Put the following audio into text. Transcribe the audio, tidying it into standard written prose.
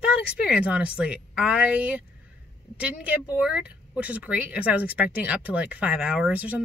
Bad experience, honestly. I didn't get bored, which is great, because I was expecting up to like 5 hours or something.